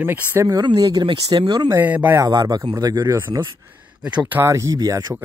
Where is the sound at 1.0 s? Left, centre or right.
Right.